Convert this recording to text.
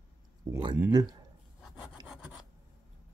One.